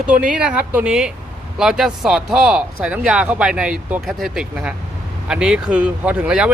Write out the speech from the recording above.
ตัวนี้นะครับตัวนี้เราจะสอดท่อใส่น้ำยาเข้าไปในตัว catalytic นะฮะ อันนี้คือพอถึงระยะ